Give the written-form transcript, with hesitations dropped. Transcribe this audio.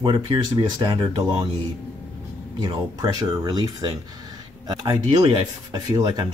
What appears to be a standard DeLonghi, you know, pressure relief thing. Ideally, I feel like I'm